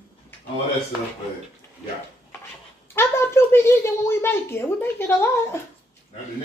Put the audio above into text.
All that stuff, but yeah. I thought you'd be eating when we make it. We make it a lot. Not the